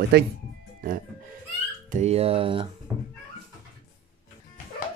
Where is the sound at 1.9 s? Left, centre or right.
Right.